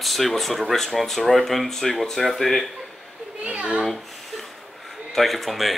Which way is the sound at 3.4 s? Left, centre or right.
Right.